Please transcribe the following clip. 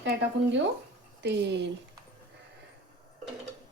काय टाकून घेऊ? तेल.